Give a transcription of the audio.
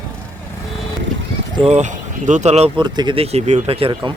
তো দোতলা উপর থেকে দেখি ভিউটা কিরকম।